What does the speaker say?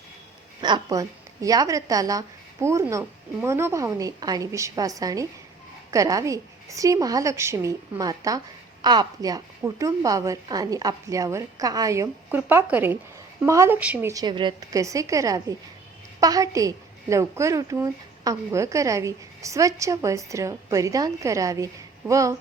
आपण या व्रताला पूर्ण मनोभावने आणि विश्वासाने करावे. श्री महालक्ष्मी माता आपल्या कुटुंबावर आणि आपल्यावर कायम कृपा करेल. महालक्ष्मीचे व्रत कसे करावे? पहाटे लवकर उठून आंघोळ करावी, स्वच्छ वस्त्र परिधान करावे व.